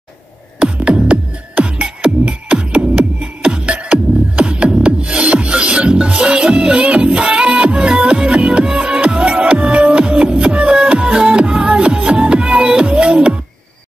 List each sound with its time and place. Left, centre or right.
1.5 s music: right